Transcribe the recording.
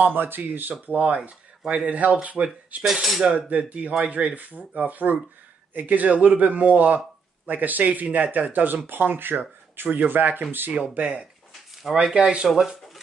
Armor to your supplies, right? It helps with, especially the dehydrated fruit. It gives it a little bit more like a safety net that it doesn't puncture through your vacuum seal bag. All right, guys, so let's